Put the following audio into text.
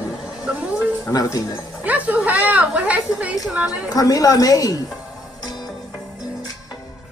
The movie? I never seen that. Yes, you have. With Hatchet Face and all that. Camila May.